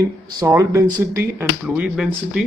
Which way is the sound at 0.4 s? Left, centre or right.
Centre.